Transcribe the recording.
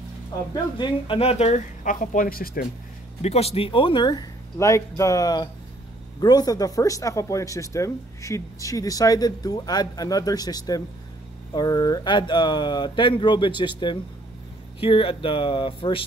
Building another aquaponic system because the owner liked the growth of the first aquaponic system. She decided to add another system or add a 10 grow bed system here at the first.